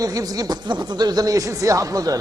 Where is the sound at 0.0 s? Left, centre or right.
Right.